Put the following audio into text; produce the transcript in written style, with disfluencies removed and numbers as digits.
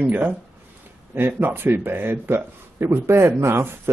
Finger, not too bad, but it was bad enough.